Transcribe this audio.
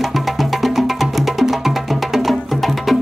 (no speech)